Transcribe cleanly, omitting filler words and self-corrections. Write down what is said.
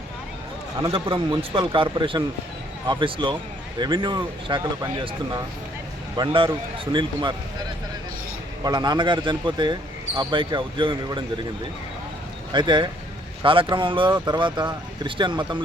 Anantapuram municipal corporation ఆఫీస్లో revenue శాఖలో పనిచేస్తున్న బండారు సునీల్ కుమార్ వాళ్ళ నాన్నగారు చనిపోతే ఆ అబ్బాయికి ఆ ఉద్యోగం ఇవ్వడం జరిగింది. అయితే కాలక్రమంలో తర్వాత క్రిస్టియన్ మతం.